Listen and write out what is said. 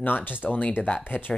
Not just only did that picture